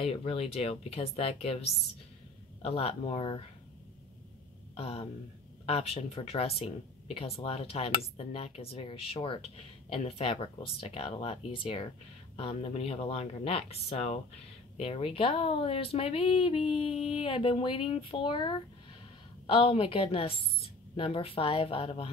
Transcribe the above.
I really do, because that gives a lot more option for dressing, because a lot of times the neck is very short and the fabric will stick out a lot easier than when you have a longer neck. So there we go. There's my baby I've been waiting for. Oh my goodness. Number 5 out of 100.